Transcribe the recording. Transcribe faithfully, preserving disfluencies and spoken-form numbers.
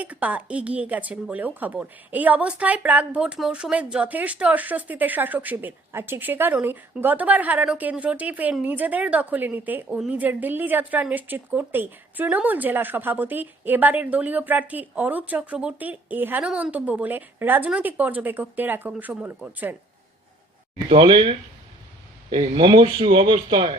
পা এগিয়ে গেছেন বলেও খবর। এই অবস্থায় প্রাক ভোট মৌসুমে যথেষ্ট অস্বস্তিতে শাসক শিবির। আর ঠিক সে কারণে গতবার হারানো কেন্দ্রটি ফের নিজেদের দখলে নিতে ও নিজের দিল্লি যাত্রা নিশ্চিত করতেই তৃণমূল জেলা সভাপতি এবারের দলীয় প্রার্থী অরূপ চক্রবর্তীর এহেন মন্তব্য বলে রাজনৈতিক পর্যবেক্ষকদের একাংশ মনে করছেন। দলের এই মুমূর্ষু অবস্থায়।